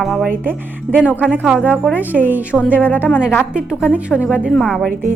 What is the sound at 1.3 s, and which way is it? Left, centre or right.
A woman's voice, centre.